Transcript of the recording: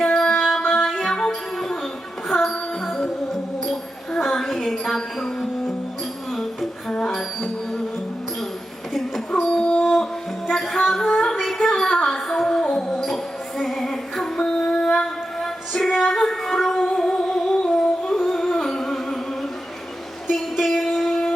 มายก คำขู่ให้กับครู ข้าทิ้ง ถึงครูจะท้าไม่กล้าสู้ แสนคำเมือง รักครู จริงๆ